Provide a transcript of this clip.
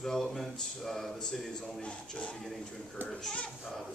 Development, the city is only just beginning to encourage the